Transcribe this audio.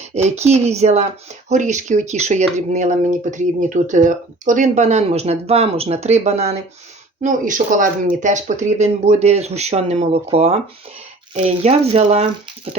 Ківі взяла, горішки оті, що я дрібнила, мені потрібні тут один банан, можна два, можна три банани. Ну і шоколад мені теж потрібен буде, згущене молоко. Я взяла.